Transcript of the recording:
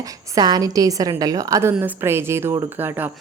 Sanitiser ഉണ്ടല്ലോ, അതൊന്ന് spray ചെയ്ത് കൊടുക്കുക കേട്ടോ.